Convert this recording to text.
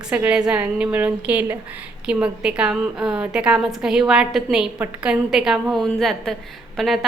सगळ्या जणांनी मिळून केलं की मग ते काम, त्या कामाचं काही वाटत नाही, पटकन ते काम होऊन जातं. पण आता.